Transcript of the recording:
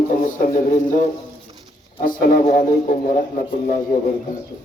মুসল্লিবৃন্দ, আসসালামু আলাইকুম ওয়া রাহমাতুল্লাহি ওয়া বারাকাতুহু।